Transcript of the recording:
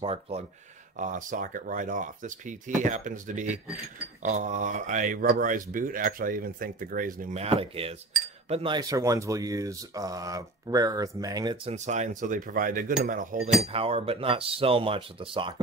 Spark plug socket right off. This PT happens to be a rubberized boot. Actually, I even think the Gray's Numatic is. But nicer ones will use rare earth magnets inside, and so they provide a good amount of holding power, but not so much that the socket